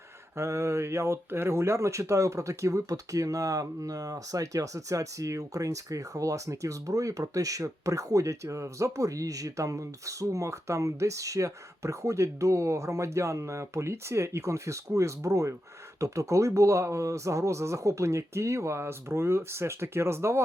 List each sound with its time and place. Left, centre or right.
0.3 s speech: right